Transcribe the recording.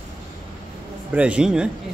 Brejinho, né?